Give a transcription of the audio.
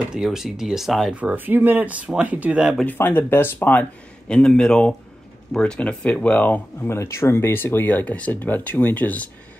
Put the OCD aside for a few minutes while you do that, but you find the best spot in the middle where it's going to fit well. I'm going to trim basically, like I said, about 2 inches.